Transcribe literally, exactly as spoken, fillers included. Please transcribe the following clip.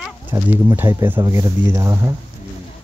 चाची को मिठाई पैसा वगैरह दिए जा रहा है।